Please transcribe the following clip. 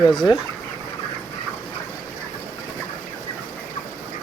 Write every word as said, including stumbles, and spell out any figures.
Ase.